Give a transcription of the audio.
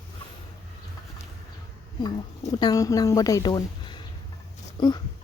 นั่งบ่ได้โดน